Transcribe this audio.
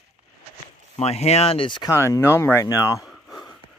My hand is kind of numb right now.